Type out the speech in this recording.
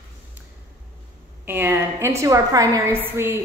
And into our primary suite,